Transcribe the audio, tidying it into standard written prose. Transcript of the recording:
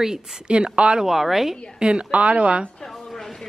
Treats in Ottawa, right? Yeah. In Ottawa.